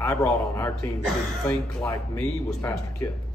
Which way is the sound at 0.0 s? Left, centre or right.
Centre.